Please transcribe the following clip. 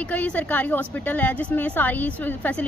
कई सरकारी हॉस्पिटल है जिसमें सारी फैसिलिटी।